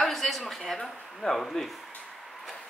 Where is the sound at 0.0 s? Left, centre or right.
Centre.